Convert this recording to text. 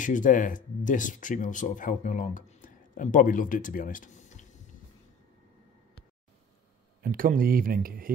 Issues there, this treatment will sort of help him along. And Bobby loved it, to be honest. And come the evening, he